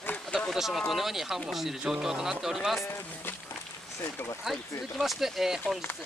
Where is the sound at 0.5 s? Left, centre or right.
Centre.